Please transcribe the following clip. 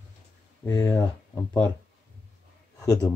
Ampar HDMI.